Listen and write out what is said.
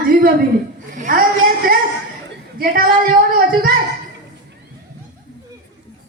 માધવી ભાભીને. હવે બેસ બેસ, જેઠાલાલ જેવાનું ઓછું કર.